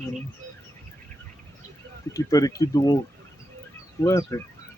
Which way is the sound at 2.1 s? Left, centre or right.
Centre.